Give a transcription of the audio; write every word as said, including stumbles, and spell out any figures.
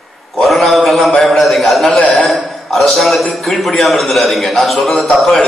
கொரோனாவுக்கெல்லாம் பயப்படாதீங்க. அதனால அரசாங்கத்துக்கு கீழ்ப்படியாம இருந்துடாதீங்க. நான் சொல்றதை தப்பா.